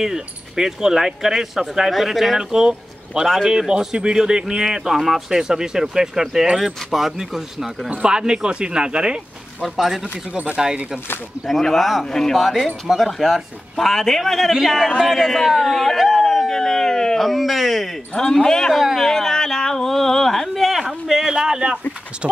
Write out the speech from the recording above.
Page को like करें, subscribe करें चैनल को, और आगे बहुत सी वीडियो देखनी है तो हम आपसे सभी से रिक्वेस्ट करते हैं। और ये पादनी कोशिश ना करें, पादने कोशिश ना करें। और पादे तो किसी को बताए नहीं कम से कम। धन्यवाद धन्यवाद। पादे मगर प्यार से, पादे मगर प्यार से। हम्बे हम्बे हम्बे लाला ओ हम्बे हम्बे लाला।